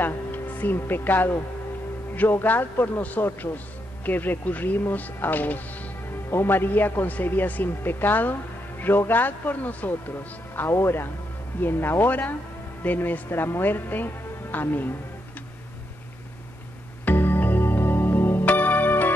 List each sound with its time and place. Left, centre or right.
0.0 s music: left
0.7 s a woman's voice: left
6.3 s a woman's voice: left
13.3 s a woman's voice: left
17.0 s music: left